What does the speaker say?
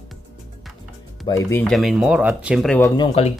By Benjamin Moore. At siyempre huwag niyong kaligtaan.